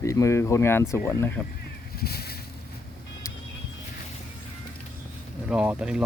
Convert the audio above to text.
ฝีมือคนงานสวนนะครับ รอตอนนี้